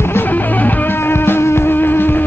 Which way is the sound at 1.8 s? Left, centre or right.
Left.